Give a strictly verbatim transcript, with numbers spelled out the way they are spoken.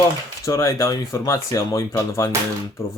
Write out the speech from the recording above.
Wczoraj dałem informację o moim planowanym.